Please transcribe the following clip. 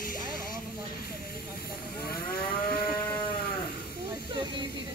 I have all the money settings I could ever want. Like, so easy to